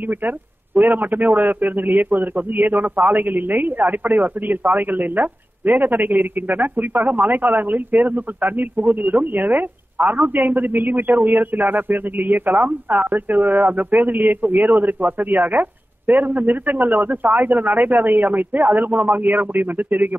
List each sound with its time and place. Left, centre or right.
0.7 s a man's voice: right